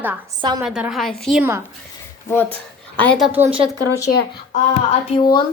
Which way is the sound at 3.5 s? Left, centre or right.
Centre.